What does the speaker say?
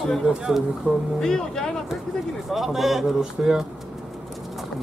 Δεύτερου ημιχρόνου. Παπαδέρος 3.